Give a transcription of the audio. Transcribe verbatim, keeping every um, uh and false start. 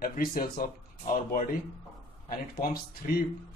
Every cells of our body, and it pumps three.